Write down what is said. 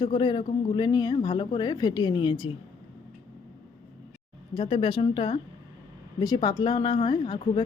করে এরকম গুলে নিয়ে ভালো করে ফেটিয়ে নিয়েছি, যাতে বেসনটা বেশি পাতলাও না হয় আর খুব।